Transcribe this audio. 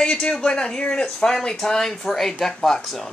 Hey YouTube, Blaynot here, and it's finally time for a deck box zone.